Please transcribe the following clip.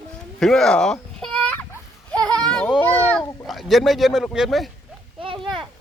ถึงแล้วเหรอ โอ้ เย็นไหมเย็นไหมลูกเย็นไหม เย็นอ่ะ